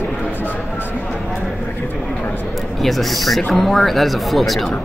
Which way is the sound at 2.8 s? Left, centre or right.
Centre.